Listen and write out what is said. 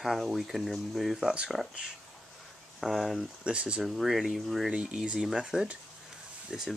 How we can remove that scratch, and this is a really, really easy method. This